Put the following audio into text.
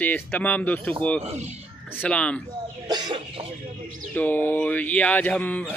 से तमाम दोस्तों को सलाम। तो ये आज हम।